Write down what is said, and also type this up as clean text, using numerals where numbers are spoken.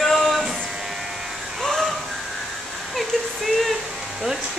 Goes. I can see it. It looks